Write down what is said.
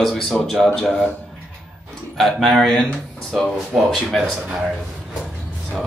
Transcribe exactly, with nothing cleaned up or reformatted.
We saw Jaja at Marion, so, well, she met us at Marion. So.